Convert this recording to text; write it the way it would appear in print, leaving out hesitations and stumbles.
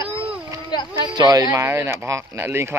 ចុយម៉ែអ្នកបោះអ្នកលេងខ្លាំង។